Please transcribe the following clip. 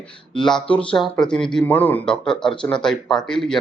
लातूरच्या प्रतिनिधी म्हणून डॉक्टर अर्चनाताई पाटील.